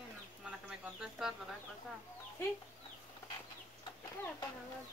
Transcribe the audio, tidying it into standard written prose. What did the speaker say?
Como la que me contó Estuardo la vez pasada. Sí.